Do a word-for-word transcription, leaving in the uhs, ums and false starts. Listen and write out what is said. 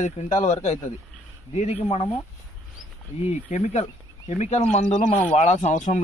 క్వింటాల వరకు అవుతుంది. దీనికి మనము ఈ కెమికల్ కెమికల్ మందులు మనం వాడాల్సిన అవసరం.